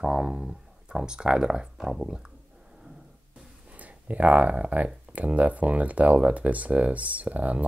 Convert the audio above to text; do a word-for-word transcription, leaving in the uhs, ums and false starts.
From, from SkyDrive probably. Yeah, I can definitely tell that this is uh,